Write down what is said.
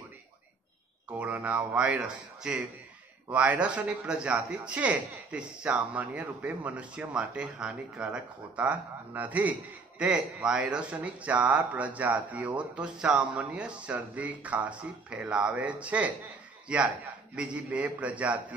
Corona virus જે વાયરસોની પ્રજાતિ છે તે સામાન્ય રૂપે મનુષ્ય માટે હાનિકારક હોતા નથી. તે વાયરસોની ચાર પ્રજાતિઓ તો સામાન્ય શરદી ખાંસી ફેલાવે છે, જ્યારે બીજી બે પ્રજાતિઓ.